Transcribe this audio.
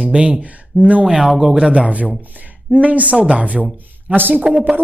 Bem não é algo agradável, nem saudável. Assim como para